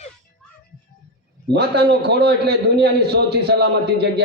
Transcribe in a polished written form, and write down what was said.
માતાનો ખોળો એટલે દુનિયાની સૌથી સલામતી જગ્યા.